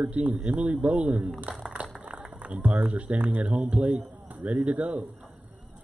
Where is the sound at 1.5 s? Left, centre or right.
Right.